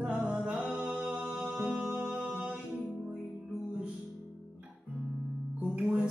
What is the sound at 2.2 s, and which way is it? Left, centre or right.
Music, centre.